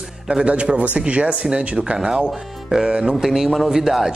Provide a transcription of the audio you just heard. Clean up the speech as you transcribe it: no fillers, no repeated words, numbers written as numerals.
Na verdade, para você que já é assinante do canal, não tem nenhuma novidade.